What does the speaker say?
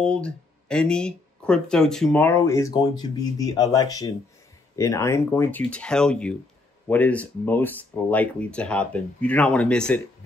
Hold any crypto. Tomorrow is going to be the election, and I'm going to tell you what is most likely to happen. You do not want to miss it.